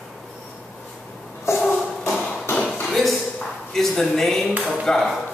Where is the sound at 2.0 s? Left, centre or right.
Centre.